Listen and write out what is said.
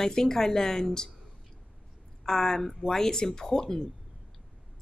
I think I learned why it's important.